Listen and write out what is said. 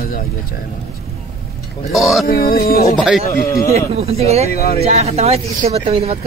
मजा आ गया चाय में। ओ भाई चाय खत्म है, इससे बदतमीजी मत।